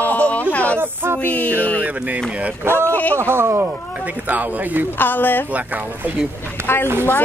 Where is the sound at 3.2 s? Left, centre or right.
Right.